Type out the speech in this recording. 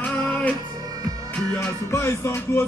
We all fi buy some clothes.